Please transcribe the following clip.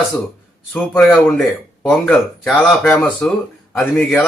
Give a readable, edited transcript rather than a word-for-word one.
సూపర్గా ఉండే పొంగల్ చాలా ఫేమస్. అది మీకు ఎలా